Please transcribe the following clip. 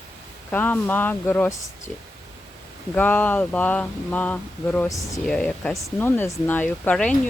Камагрості. Галамагростія якась. Ну, не знаю. Пареню.